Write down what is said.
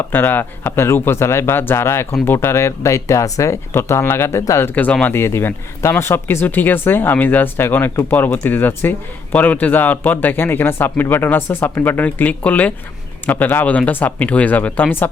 আপনারা আপনার উপজেলায় বা যারা এখন ভোটারের দায়িত্বে আছে তথ্য হালনাগাদে তাদেরকে জমা দিয়ে দিবেন। তো আমার সব কিছু ঠিক আছে, আমি জাস্ট এখন একটু পরবর্তীতে যাচ্ছি। পরবর্তীতে যাওয়ার পর দেখেন এখানে সাবমিট বাটন আছে, সাবমিট বাটনে ক্লিক করলে আপনার আবেদনটা সাবমিট হয়ে যাবে। তো আমি